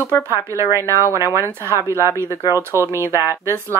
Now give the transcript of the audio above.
Super popular right now. When I went into Hobby Lobby, the girl told me that this